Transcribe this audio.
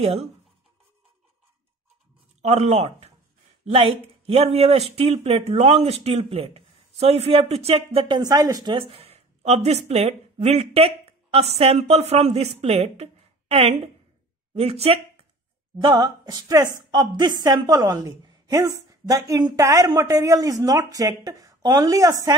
Or lot. Like here we have a steel plate, long steel plate. So if you have to check the tensile stress of this plate, we'll take a sample from this plate and we'll check the stress of this sample only. Hence the entire material is not checked, only a sample.